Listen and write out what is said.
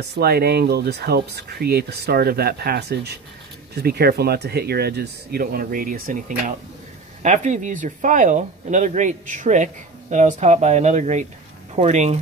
A slight angle just helps create the start of that passage. Just be careful not to hit your edges. You don't want to radius anything out. After you've used your file, another great trick that I was taught by another great porting